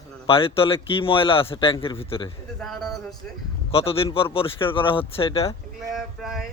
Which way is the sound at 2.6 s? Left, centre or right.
Centre.